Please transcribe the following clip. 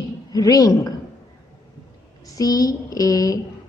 Ring. C A.